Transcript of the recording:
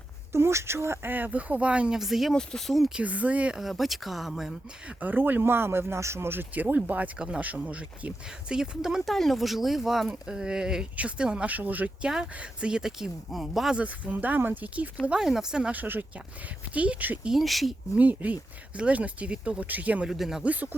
Тому що виховання, взаємостосунки з батьками, роль мами в нашому житті, роль батька в нашому житті — це є фундаментально важлива частина нашого життя, це є такий базис, фундамент, який впливає на все наше життя в тій чи іншій мірі, в залежності від того, чи є ми людина високо.